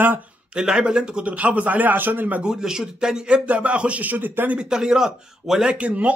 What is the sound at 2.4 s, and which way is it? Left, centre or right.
Speech, centre.